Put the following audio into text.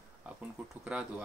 आप उनको ठुकरा दो।